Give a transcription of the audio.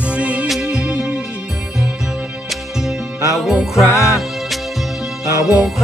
See, I won't cry, I won't cry.